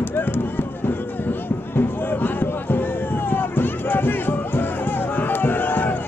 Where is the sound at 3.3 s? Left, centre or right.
Left.